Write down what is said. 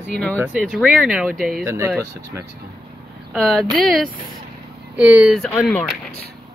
You know, it's rare nowadays. That necklace looks Mexican. This is unmarked.